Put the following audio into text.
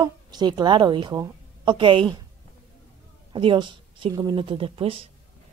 Sí, claro, hijo. Ok. Adiós. 5 minutos después.